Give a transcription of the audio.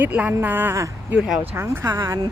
ลานนาอยู่แถวช้างคาน